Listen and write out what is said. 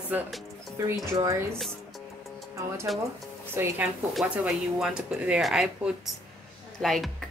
Three drawers and whatever, so you can put whatever you want to put there. I put like